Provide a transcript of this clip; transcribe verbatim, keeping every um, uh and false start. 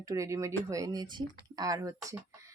একটু রেডিমেডি হয়ে নিয়েছি। আর হচ্ছে।